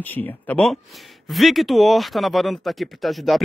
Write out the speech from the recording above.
Tá bom? Victor Horta na Varanda tá aqui para te ajudar.